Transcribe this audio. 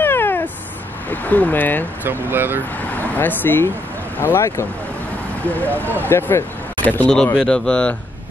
Yes. Hey, cool, man. Tumble leather. I see. I like them. Different. Got a little bit of a.